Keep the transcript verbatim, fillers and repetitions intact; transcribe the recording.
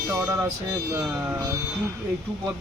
একটা অর্ডার আছে টু এই টু।